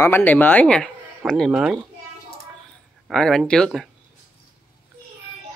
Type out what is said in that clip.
Đó, bánh đề mới nha, bánh đề mới. Đó là bánh trước nè.